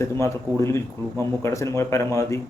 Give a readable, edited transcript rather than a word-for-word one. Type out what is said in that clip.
മാത്രം കൂടുതൽ വിൽക്കുള്ളൂ. മമ്മൂക്കയുടെ സിനിമകൾ പരമാവധി.